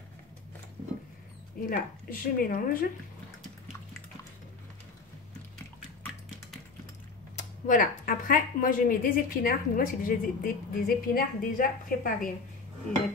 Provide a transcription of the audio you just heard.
Et là, je mélange. Voilà, après, moi je mets des épinards. Mais moi, c'est déjà des épinards déjà préparés. Déjà.